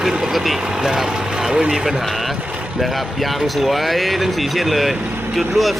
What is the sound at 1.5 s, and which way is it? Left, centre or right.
Speech, centre.